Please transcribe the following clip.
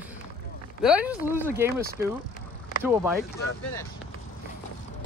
Did I just lose a game of Scoot to a bike? Finish.